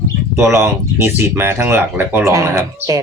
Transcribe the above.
ตัวรองมีสิทธิ์มาทั้งหลักและก็รองนะครับ แต่